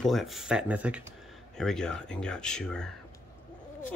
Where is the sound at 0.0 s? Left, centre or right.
Centre.